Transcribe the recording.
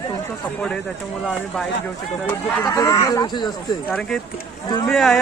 तुमचा सपोर्ट आहे, त्याच्यामुळे आम्ही बाईक घेऊ शकतो. तुमच्यापेक्षा जास्त आहे. कारण की तुम्ही आहे.